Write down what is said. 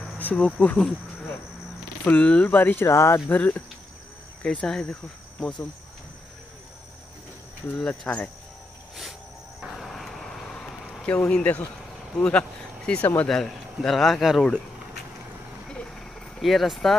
सुबह को फुल बारिश रात भर। कैसा है देखो मौसम, फुल अच्छा है। क्यों ही देखो पूरा शीशा मदर दरगाह का रोड, ये रास्ता।